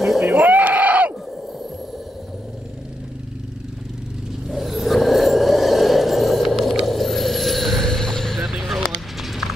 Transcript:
That thing rolling.